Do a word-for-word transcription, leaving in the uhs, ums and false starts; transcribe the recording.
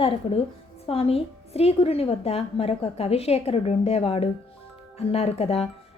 స్వామి, శ్రీగురుని వద్ద మరొక కవిశేఖరుడుండేవాడు అన్నారు కదా.